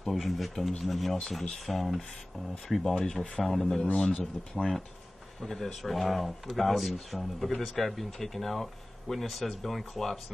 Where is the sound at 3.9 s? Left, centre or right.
Left.